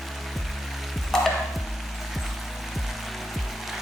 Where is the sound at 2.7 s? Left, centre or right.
Centre.